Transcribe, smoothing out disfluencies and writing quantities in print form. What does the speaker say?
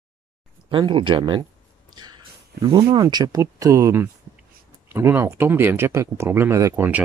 Pentru Gemeni, luna octombrie începe cu probleme de concentrare.